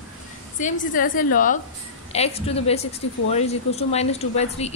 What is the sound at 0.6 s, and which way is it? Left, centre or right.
A woman's voice, left.